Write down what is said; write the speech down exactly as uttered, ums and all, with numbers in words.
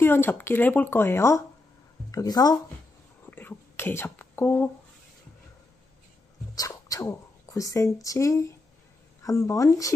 연 접기를 해볼 거예요. 여기서 이렇게 접고 차곡차곡 구 센티미터 한 번,